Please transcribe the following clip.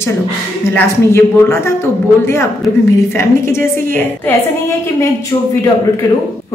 चलो मैं लास्ट में ये बोल रहा था तो बोल दिया, आप लोग भी मेरी फैमिली के जैसे ही है। तो ऐसा नहीं है कि मैं जो वीडियो अपलोड करूँ।